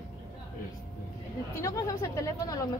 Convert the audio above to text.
Si no conocemos el teléfono, lo mejor.